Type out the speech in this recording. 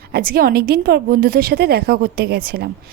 আজকে অনেকদিন পর বন্ধুদের সাথে দেখা করতে গেছিলাম।